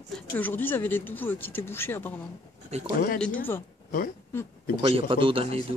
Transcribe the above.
Mais aujourd'hui, ils avaient les douves qui étaient bouchées apparemment. Et quoi? Les douves. Ah ouais? Pourquoi il n'y a pas d'eau dans les douves?